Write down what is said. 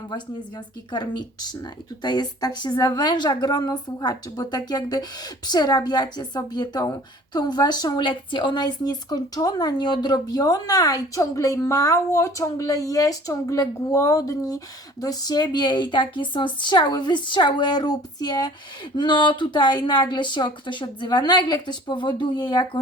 Właśnie związki karmiczne. I tutaj jest tak się zawęża grono słuchaczy, bo tak jakby przerabiacie sobie tą waszą lekcję. Ona jest nieskończona, nieodrobiona i ciągle mało, ciągle jeść, ciągle głodni do siebie i takie są strzały, wystrzały, erupcje. No tutaj nagle się ktoś odzywa, nagle ktoś powoduje jakąś